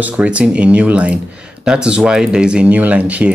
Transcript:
Creating a new line. That is why there is a new line here.